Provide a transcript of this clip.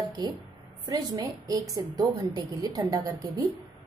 के फ्रिज में 1 से 2 घंटे के लिए ठंडा करके भी।